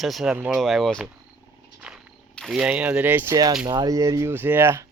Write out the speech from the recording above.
સસરાને મળવા આવ્યો છું. એ અહીંયા જ રહે છે. આ નાળિયેરિયું છે.